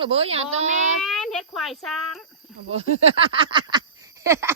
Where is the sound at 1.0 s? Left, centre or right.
Centre.